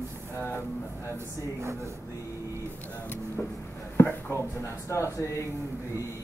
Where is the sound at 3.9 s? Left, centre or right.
Left.